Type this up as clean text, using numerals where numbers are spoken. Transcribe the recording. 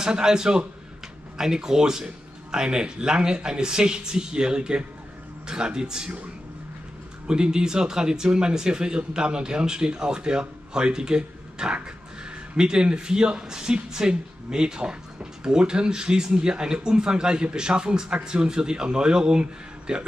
Das hat also eine große, eine lange, eine 60-jährige Tradition. Und in dieser Tradition, meine sehr verehrten Damen und Herren, steht auch der heutige Tag. Mit den vier 17 Meter Booten schließen wir eine umfangreiche Beschaffungsaktion für die Erneuerung der